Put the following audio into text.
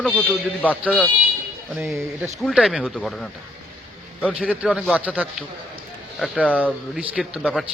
হতো যদি বাচ্চা, মানে এটা স্কুল টাইমে হতো ঘটনাটা, কারণ সেক্ষেত্রে অনেক বাচ্চা থাকতো, একটা রিস্কের তো ব্যাপার।